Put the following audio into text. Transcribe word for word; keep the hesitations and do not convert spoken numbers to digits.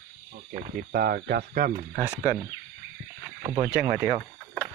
Oke, kita gaskan. Gaskan. Kebonceng berarti yo.